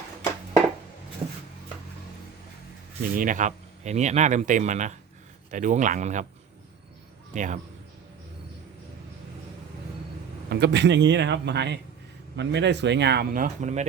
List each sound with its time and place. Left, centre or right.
3.0 s speech: right
7.3 s speech: right
10.5 s speech: right